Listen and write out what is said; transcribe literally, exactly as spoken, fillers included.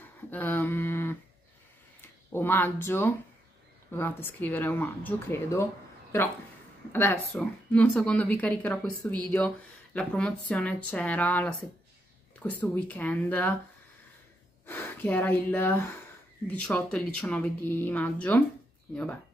Um, omaggio, dovevate scrivere omaggio, credo, però adesso non so quando vi caricherò questo video. La promozione c'era questo weekend, che era il diciotto e il diciannove di maggio, quindi vabbè.